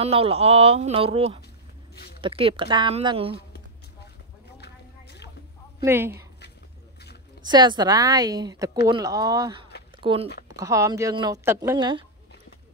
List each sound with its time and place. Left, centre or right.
0.0 s speech: right
4.6 s a sound: left
5.9 s speech: centre
7.4 s speech: centre
9.9 s a sound: centre
10.5 s speech: centre